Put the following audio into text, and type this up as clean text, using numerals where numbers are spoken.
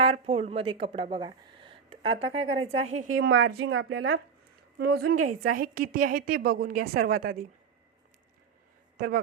4 फोल्डमध्ये कपडा बघा. आता काय करायचं आहे, हे मार्जिन आपल्याला मोजून घ्यायचं आहे, किती आहे ते बघून घ्या सर्वात आधी. तर बघा.